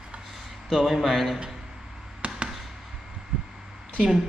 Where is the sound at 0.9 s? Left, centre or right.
Centre.